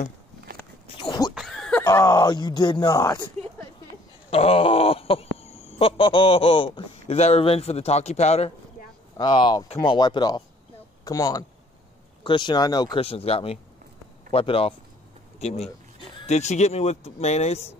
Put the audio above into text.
Oh, you did not. Oh. Is that revenge for the Taki powder? Yeah. Oh, come on, wipe it off. Nope. Come on. Christian, I know Christian's got me. Wipe it off. Get me. Did she get me with mayonnaise?